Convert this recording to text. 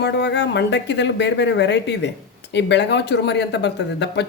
ಮಾಡುವಾಗ ಮಂಡಕ್ಕಿದಲ್ಲೂ ಬೇರೆ ಬೇರೆ ವೆರೈಟಿ ಇದೆ. ಈ ಬೆಳಗಾವಿ ಚುರುಮರಿ ಅಂತ ಬರ್ತದೆ, ದಪ್ಪ.